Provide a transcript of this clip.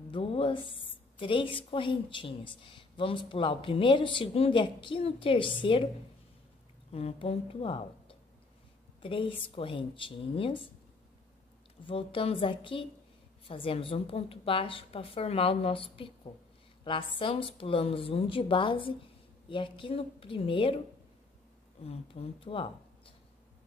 Duas, três correntinhas. Vamos pular o primeiro, o segundo e aqui no terceiro, um ponto alto. Três correntinhas. Voltamos aqui, fazemos um ponto baixo para formar o nosso picô. Laçamos, pulamos um de base e aqui no primeiro, um ponto alto.